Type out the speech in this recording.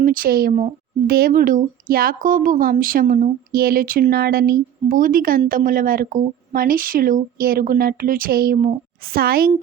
చేయుము. దేవుడు యాకోబు వంశమును ఏలుచున్నాడని భూదిగంతముల వరకు మనుష్యులు ఎరుగునట్లు చేయుము. సాయంకాలము.